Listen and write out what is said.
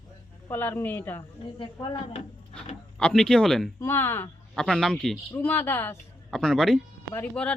কলার মেয়েটা। আপনি কে হলেন? মা। আপনার নাম কি? রুমা দাস। আপনার বাড়ি? বাড়ি বড়।